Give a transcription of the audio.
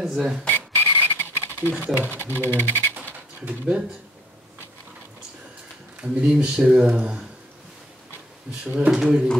זה פיכטה לחלק ב', המילים של המשורר יואל.